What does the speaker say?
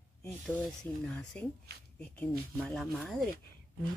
Entonces si nacen, es que no es mala madre.